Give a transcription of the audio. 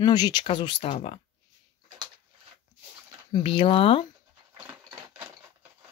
Nožička zůstává bílá.